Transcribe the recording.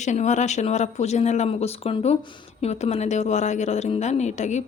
ಶನಿವಾರ ಶನಿವಾರ ಪೂಜೆನೆಲ್ಲ ಮುಗಿಸ್ಕೊಂಡು ಇವತ್ತು ಮನೆ ದೇವ್ರ ವಾರ ಆಗಿರೋದ್ರಿಂದ ನೀಟಾಗಿ.